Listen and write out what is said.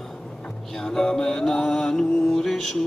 Για να με νανουρίσουν.